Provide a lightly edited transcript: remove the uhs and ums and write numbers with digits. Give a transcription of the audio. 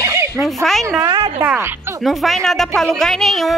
Não vai nada. Não vai nada pra lugar nenhum.